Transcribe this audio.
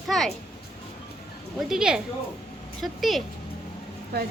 কোথায়? ওইদিকে? সত্যি?